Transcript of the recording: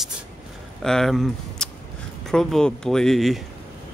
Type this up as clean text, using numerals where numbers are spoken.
Probably.